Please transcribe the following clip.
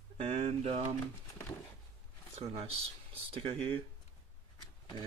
And it's got a nice sticker here.